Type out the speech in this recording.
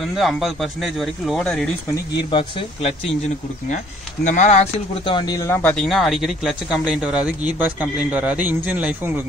வந்து 50% வரைக்கும் லோடை ரெடியூஸ் பண்ணி gear box, clutch, இன்ஜினுக்கு கொடுக்குங்க. இந்த மாதிரி ஆக்சில் கொடுத்த வண்டியிலலாம் பார்த்தீங்கன்னா அடிக்கடி கிளச் கம்ப்ளைண்ட் வராது, gear box complaint வராது, இன்ஜின் லைஃபும் உங்களுக்கு.